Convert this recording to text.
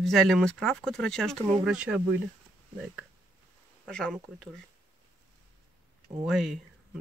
Взяли мы справку от врача, что мы у врача были. Дай-ка. Пижамку тоже. Ой.